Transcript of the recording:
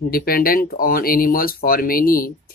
Dependent on animals for many.